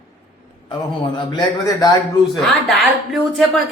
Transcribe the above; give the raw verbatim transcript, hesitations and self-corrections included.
હવે હું વાંધો? આ બ્લેક નથી, ડાર્ક બ્લુ છે. હા, ડાર્ક બ્લુ છે પણ.